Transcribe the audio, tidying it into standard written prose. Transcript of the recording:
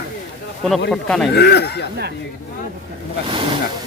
কোনো ফটকা নাই।